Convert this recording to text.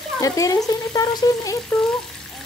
Ya, tiri sini, taruh sini itu.